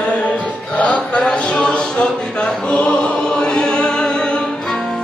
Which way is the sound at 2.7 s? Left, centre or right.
Left.